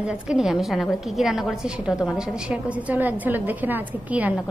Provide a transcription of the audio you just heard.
আজকে নিরামিষ রান্না করে কী কী রান্না করেছি সেটাও তোমাদের সাথে শেয়ার করছি। চলো এক ঝলক দেখে না আজকে কী রান্না।